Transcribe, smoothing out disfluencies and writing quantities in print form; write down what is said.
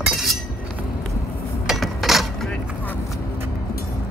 Good.